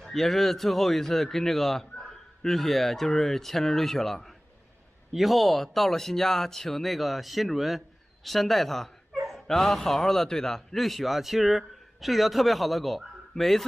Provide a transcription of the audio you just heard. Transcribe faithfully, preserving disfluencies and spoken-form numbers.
也是最后一次跟这个瑞雪，就是牵着瑞雪了。以后到了新家，请那个新主人善待它，然后好好的对它。瑞雪啊，其实是一条特别好的狗，每一次。